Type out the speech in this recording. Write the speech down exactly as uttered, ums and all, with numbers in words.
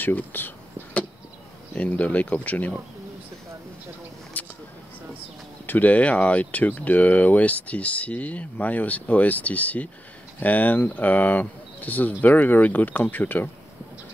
Suit in the Lake of Geneva. Today I took the O S T C, my O S T C, and uh, this is very very good computer.